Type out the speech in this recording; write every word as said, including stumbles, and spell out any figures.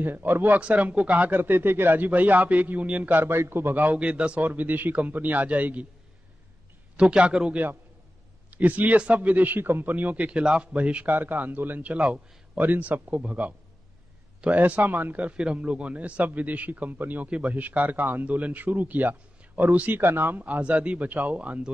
है। और वो अक्सर हमको कहा करते थे कि राजीव भाई, आप एक यूनियन कार्बाइड को भगाओगे, दस और विदेशी कंपनी आ जाएगी, तो क्या करोगे आप? इसलिए सब विदेशी कंपनियों के खिलाफ बहिष्कार का आंदोलन चलाओ और इन सबको भगाओ। तो ऐसा मानकर फिर हम लोगों ने सब विदेशी कंपनियों के बहिष्कार का आंदोलन शुरू किया और उसी का नाम आजादी बचाओ आंदोलन।